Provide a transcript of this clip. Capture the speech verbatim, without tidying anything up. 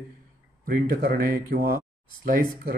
Print करणे किंवा slice करणे.